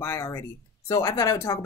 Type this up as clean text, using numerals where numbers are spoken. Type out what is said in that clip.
By already. So I thought I would talk about